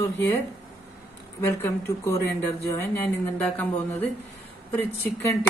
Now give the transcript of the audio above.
Here, welcome to Coriander Joy. ഞാൻ ഇന്ന് ഉണ്ടാക്കാൻ പോകുന്നത് ഒരു ചിക്കൻ.